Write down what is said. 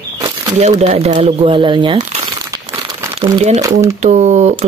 Dia udah ada logo halalnya. Kemudian untuk